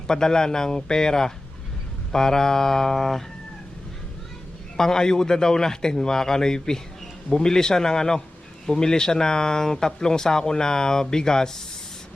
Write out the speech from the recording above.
Padala ng pera para pang-ayuda daw natin, mga kanoypi. Bumili siya ng 3 sako na bigas.